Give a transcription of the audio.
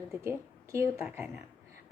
দিকে কেউ তাকায় না।